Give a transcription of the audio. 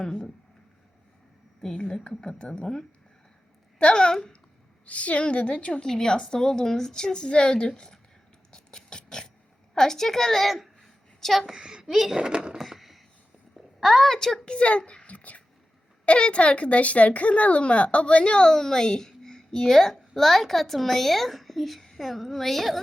Değil de kapatalım. Tamam. Şimdi de çok iyi bir hasta olduğumuz için size ödül. Hoşçakalın. Çok güzel. Evet arkadaşlar, kanalıma abone olmayı, like atmayı.